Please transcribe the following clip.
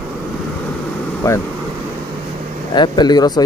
Bueno, es peligroso.